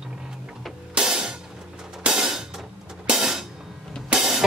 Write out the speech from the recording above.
(no speech)